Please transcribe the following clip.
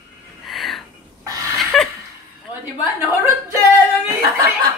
O, di ba? Nahurot gel! Amazing!